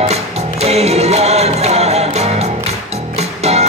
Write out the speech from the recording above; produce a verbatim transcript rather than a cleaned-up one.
Feel like fire.